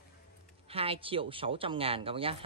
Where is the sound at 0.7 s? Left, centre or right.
Centre.